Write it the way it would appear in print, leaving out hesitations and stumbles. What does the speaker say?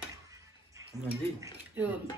त्यो।